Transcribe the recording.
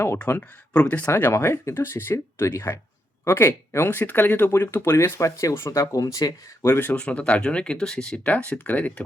উঠোন প্রভৃতি স্থানে জমা হয়ে কিন্তু শিশির তৈরি হয়। ওকে, এবং শীতকালে যেহেতু উপযুক্ত পরিবেশ পাচ্ছে, উষ্ণতা কমছে, পরিবেশের উষ্ণতা, তার জন্য কিন্তু শিশিরটা শীতকালে দেখতে।